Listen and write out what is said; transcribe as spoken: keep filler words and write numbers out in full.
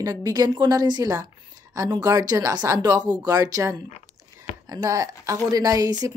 Pinagbigyan ko na rin sila. Anong guardian? Ah, saan daw ako guardian? Na, ako rin naisip.